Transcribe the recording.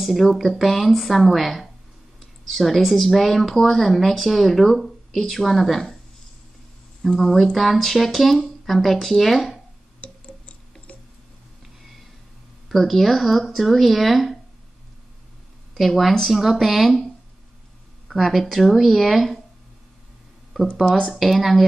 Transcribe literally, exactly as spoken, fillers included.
Loop the band somewhere. So this is very important. Make sure you loop each one of them. And when we're done checking, come back here, put your hook through here, take one single band, grab it through here, put both end on your